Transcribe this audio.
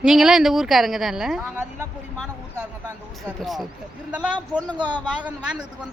நீங்களாம் இந்த ஊர்க்காரங்க தான் இல்லை? நாங்கள் எல்லாம் புரியுமான ஊர்க்காரங்க தான். இந்த ஊர்க்காரங்க இருந்தாலும் பொண்ணுங்க வாகனத்துக்கு வந்து.